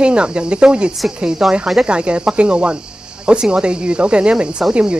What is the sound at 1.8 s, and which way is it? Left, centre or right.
Speech, right.